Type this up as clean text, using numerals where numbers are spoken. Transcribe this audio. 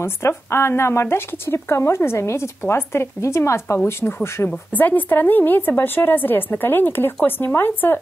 Монстров, а на мордашке черепка можно заметить пластырь, видимо, от полученных ушибов. С задней стороны имеется большой разрез. Наколенник легко снимается.